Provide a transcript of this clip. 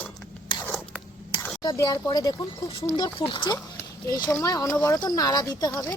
দেওয়ার পরে দেখুন খুব সুন্দর ফুটছে। এই সময় অনবরত নাড়া দিতে হবে।